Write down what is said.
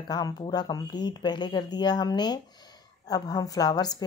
काम पूरा कंप्लीट पहले कर दिया हमने। अब हम फ्लावर्स पे।